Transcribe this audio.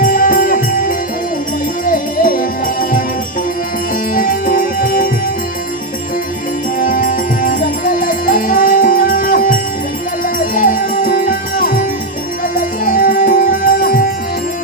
सकल जनांचा, सकल जनांचा, सकल जनांचा.